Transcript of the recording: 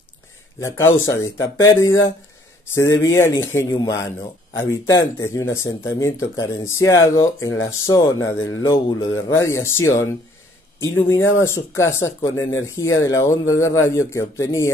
La causa de esta pérdida se debía al ingenio humano. Habitantes de un asentamiento carenciado en la zona del lóbulo de radiación iluminaban sus casas con energía de la onda de radio que obtenían.